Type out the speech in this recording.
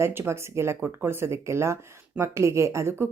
Lunch ಬಾಕ್ಸ್ಗೆಲ್ಲ ಕೊಟ್ಕೊಳ್ಸೋದಕ್ಕೆಲ್ಲ ಮಕ್ಕಳಿಗೆ ಅದಕ್ಕೂ.